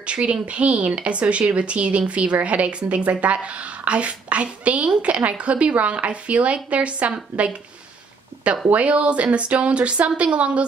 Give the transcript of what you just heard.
Treating pain associated with teething, fever, headaches, and things like that. I think, and I could be wrong, I feel like there's some, like, the oils and the stones or something along those